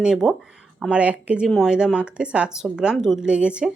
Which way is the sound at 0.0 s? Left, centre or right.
Centre.